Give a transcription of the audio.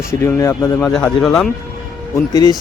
Schedule নিয়ে আপনাদের মাঝে হাজির হলাম। 29।